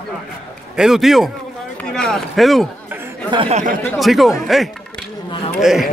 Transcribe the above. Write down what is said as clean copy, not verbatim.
Edu, tío. Edu. Chico.